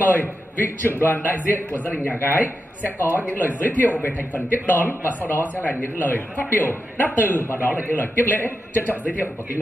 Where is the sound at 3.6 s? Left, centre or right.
Left.